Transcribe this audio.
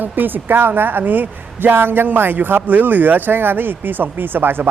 ปี 19 นะ อันนี้ยางยังใหม่อยู่ครับเหลือๆใช้งานได้อีกปี 2 ปีสบายๆ